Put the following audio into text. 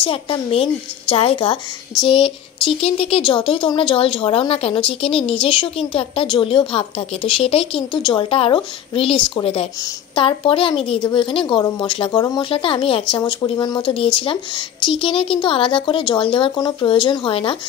একটা মেন জায়গা যে চিকেন থেকে যতই তোমরা জল ঝরাও না কেন, চিকেনের নিজস্ব কিন্তু একটা জলীয় ভাব থাকে, তো সেটাই কিন্তু জলটা আরও রিলিজ করে দেয়। তারপরে আমি দিয়ে দেবো এখানে গরম মশলা। গরম মশলাটা আমি 1 চামচ পরিমাণ মতো দিয়েছিলাম। চিকেনের কিন্তু আলাদা করে জল দেওয়ার কোনো প্রয়োজন হয় না।